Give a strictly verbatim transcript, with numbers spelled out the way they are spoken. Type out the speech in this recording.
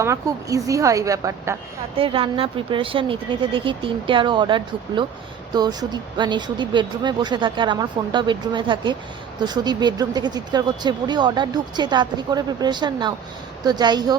আমার খুব ইজি হয় এই ব্যাপারটা। রাতের রান্না প্রিপারেশান নিতে নিতে দেখি তিনটে আরও অর্ডার ঢুকলো। তো সুদীপ মানে সুদীপ বেডরুমে বসে থাকে আর আমার ফোনটাও বেডরুমে থাকে। তো সুদীপ বেডরুম থেকে চিৎকার করছে, বুড়ি অর্ডার ঢুকছে, তাড়াতাড়ি করে প্রিপারেশান নাও। তো যাই হোক।